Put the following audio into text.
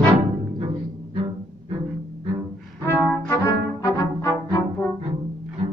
(no speech)